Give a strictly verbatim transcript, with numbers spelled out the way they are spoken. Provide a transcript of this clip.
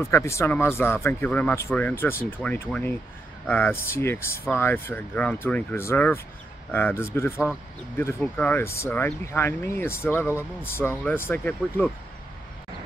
With Capistrano Mazda, thank you very much for your interest in twenty twenty uh, C X five Grand Touring Reserve. Uh, this beautiful, beautiful car is right behind me, it's still available, so let's take a quick look.